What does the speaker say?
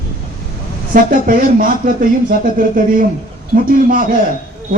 சட்ட பெயர் மாற்றத்தையும் சட்ட திருத்தத்தையும் முற்றிலுமாக.